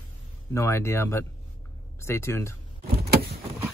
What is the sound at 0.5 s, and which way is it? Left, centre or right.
Speech, centre.